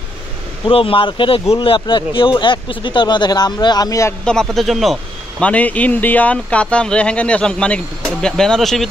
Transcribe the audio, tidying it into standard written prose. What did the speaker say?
পুরো মার্কেটে ঘুরলে আপনারা কেউ এক পিস দিতে পারবেন না। দেখেন আমি একদম আপনাদের জন্য মানে ইন্ডিয়ান কাতান লেহেঙ্গা নিয়ে আসলাম, মানে বেনারসির।